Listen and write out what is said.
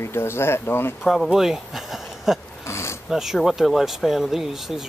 He does that, don't he? Probably. Not sure what their lifespan of these. These